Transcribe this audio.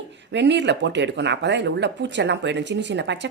வெந்நீரில் போட்டு எடுக்கணும். அப்போ தான் இதில் உள்ள பூச்செல்லாம் போயிடும். சின்ன சின்ன பச்சை.